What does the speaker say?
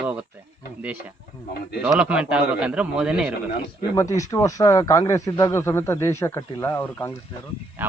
ಹೋಗುತ್ತೆ ದೇಶ. ಡೆವಲಪ್ಮೆಂಟ್ ಆಗ್ಬೇಕಂದ್ರೆ ಮೋದಿನೇ ಇರ್ಬೇಕು. ಈಗ ಮತ್ತೆ ಇಷ್ಟು ವರ್ಷ ಕಾಂಗ್ರೆಸ್ ಇದ್ದಾಗ ಸಮೇತ ದೇಶ ಕಟ್ಟಿಲ್ಲ ಅವರು ಕಾಂಗ್ರೆಸ್ನವರು.